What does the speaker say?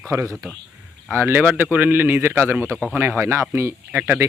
খরচ হতো। আর লেবার দিয়ে করে নিলে নিজের কাজের মতো কখনোই হয় না। আপনি একটা।